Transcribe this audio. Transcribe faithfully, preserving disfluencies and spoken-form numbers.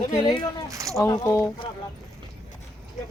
અંકો.